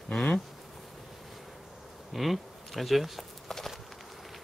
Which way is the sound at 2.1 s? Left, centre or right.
Centre.